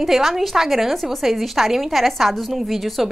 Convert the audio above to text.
Perguntei lá no Instagram se vocês estariam interessados num vídeo sobre